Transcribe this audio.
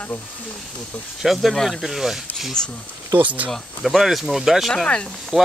Сейчас долью, не переживай. Слушаю. Тост. Добрались мы удачно. Нормально.